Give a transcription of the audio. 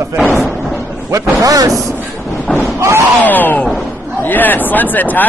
The face. Whip reverse. Oh! Yes, Sunset.